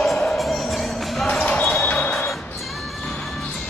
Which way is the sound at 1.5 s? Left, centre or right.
Centre.